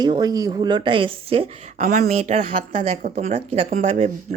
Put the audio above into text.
ওই হুলোটা এসছে। আমার মেয়েটার হাতটা দেখো তোমরা কীরকমভাবে।